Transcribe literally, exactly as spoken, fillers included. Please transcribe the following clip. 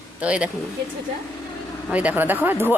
তো এই দেখো না, ওই দেখো না, দেখো।